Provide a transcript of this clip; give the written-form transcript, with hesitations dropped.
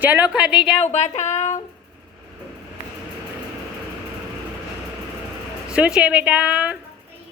ચલો ખદીજા, ઊભા થાવ. શું છે બેટા?